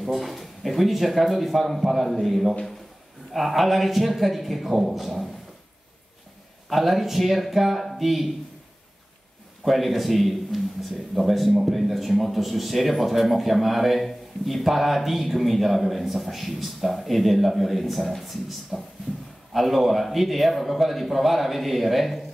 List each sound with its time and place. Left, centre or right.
0.0 s a man's voice: centre
6.7 s a man's voice: centre
9.7 s a man's voice: centre
19.1 s a sound: right
19.5 s a man's voice: centre